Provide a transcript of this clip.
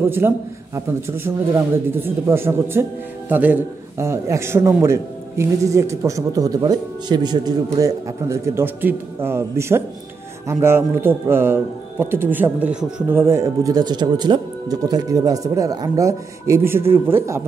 করেছিলাম আপনাদের ছোটো সময় যারা আমাদের দ্বিতীয় শ্রেণীতে পড়াশোনা করছে তাদের 100 নম্বরের ইংরেজি যে একটি প্রশ্নপত্র হতে পারে সে বিষয়টির উপরে আপনাদেরকে 10টি বিষয় আমরা মূলত প্রত্যেকটি বিষয় আপনাদেরকে খুব সুন্দরভাবে বুঝিয়ে দেওয়ার চেষ্টা করেছিলাম যে কোথায় কীভাবে আসতে পারে। আর আমরা এই বিষয়টির উপরে।